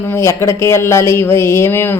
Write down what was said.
ఎక్కడికి వెళ్ళాలి, ఇవి ఏమేమి.